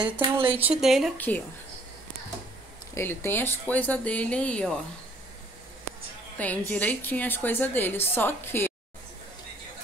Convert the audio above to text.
Ele tem o leite dele aqui, ó. Ele tem as coisas dele aí, ó. Tem direitinho as coisas dele, só que...